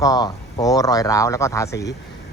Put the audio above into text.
ก็โป๊รอยร้าวแล้วก็ทาสี